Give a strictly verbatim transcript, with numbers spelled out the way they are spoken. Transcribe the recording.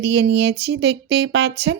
দিয়ে নিয়েছি, দেখতেই পাচ্ছেন।